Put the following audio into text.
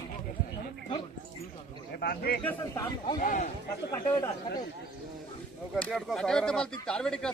నువ్వు గట్టి కట్టుకో.